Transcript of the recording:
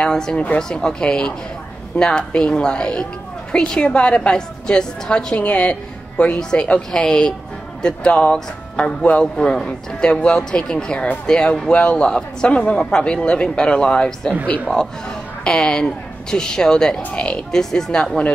Balance in addressing, okay, not being like preachy about it by just touching it, where you say, okay, the dogs are well groomed, they're well taken care of, they are well loved. Some of them are probably living better lives than people. And to show that, hey, this is not one of